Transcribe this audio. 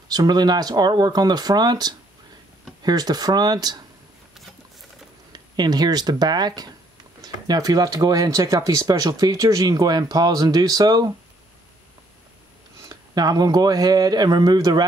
Some really nice artwork on the front. Here's the front, and here's the back. Now, if you'd like to go ahead and check out these special features, you can go ahead and pause and do so. Now, I'm going to go ahead and remove the